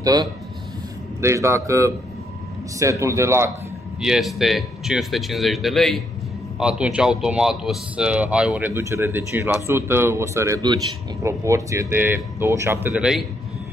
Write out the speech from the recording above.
Deci dacă setul de lac este 550 de lei, atunci automat o să ai o reducere de 5%, o să reduci în proporție de 27 de lei.